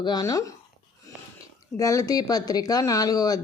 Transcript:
గాను గలతీ పత్రిక 4వ.